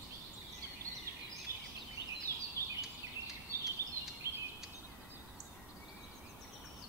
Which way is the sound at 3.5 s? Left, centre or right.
Right.